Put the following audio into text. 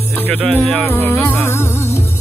Ska du göra här?